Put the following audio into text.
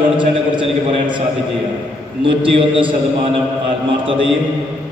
ജോണിച്ചാനെ കുറിച്ച് എനിക്ക് പറയാൻ സാധിക്കുക. 101% ആത്മാർത്ഥതയും.